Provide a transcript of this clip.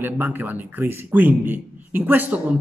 Le banche vanno in crisi. Quindi, in questo contesto,